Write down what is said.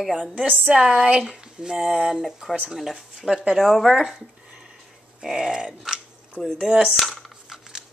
On this side, and then of course I'm going to flip it over and glue this.